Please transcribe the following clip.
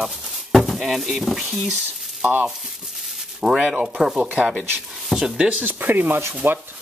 And a piece of red or purple cabbage. So this is pretty much what